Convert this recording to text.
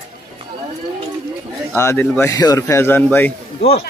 आदिल भाई और फैजान भाई।